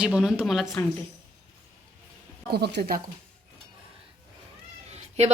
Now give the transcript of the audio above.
बनवून तुम्हाला सांगते. दाखवू, फक्त दाखवू. हे.